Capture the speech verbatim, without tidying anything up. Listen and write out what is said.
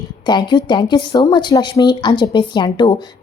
Thank you, thank you so much Lakshmi అని చెప్పేసి అంటూ.